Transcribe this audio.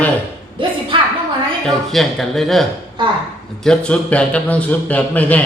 เลย เดี๋ยวสิพลาดเนาะมาให้ ใกล้เคียงกันเลยเด้อ ค่ะ 708 กับ 108 ไม่แน่